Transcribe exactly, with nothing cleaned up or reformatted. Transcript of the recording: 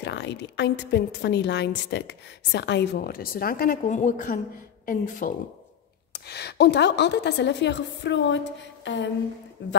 Kry, die eindpunt van die lynstuk se y-waarde. So dan kan ek hom ook gaan invul. Onthou altyd as hulle vir jou gevra het, um,